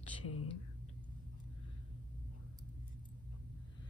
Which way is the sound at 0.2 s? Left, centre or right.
Left.